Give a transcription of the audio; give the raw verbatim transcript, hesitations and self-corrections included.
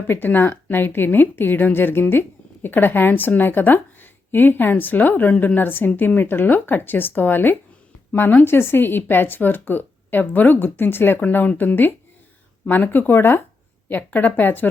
పెట్టిన నైటీని తీయడం జరిగింది. ఇక్కడ హ్యాండ్స్ ఉన్నాయి కదా, ఈ హ్యాండ్స్లో రెండున్నర సెంటీమీటర్లు కట్ చేసుకోవాలి. మనం చేసే ఈ ప్యాచ్ వర్క్ ఎవ్వరూ గుర్తించలేకుండా ఉంటుంది. మనకు కూడా ఎక్కడ ప్యాచ్ వర్క్.